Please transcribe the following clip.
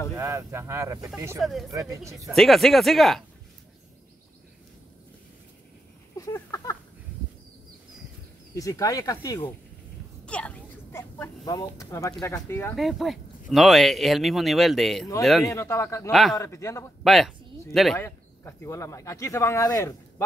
Ajá, repetition, repetition. Siga, siga, siga. Y si cae, es castigo. ¿Qué ha dicho usted, pues? Vamos, la máquina castiga. Ve, pues. No, es el mismo nivel de Dani. No, No estaba repitiendo, pues. Vaya, dele. sí, Vaya, castigó la máquina. Aquí se van a ver.